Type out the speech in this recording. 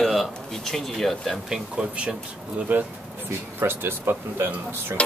We change the damping coefficient a little bit. If you press this button, then string.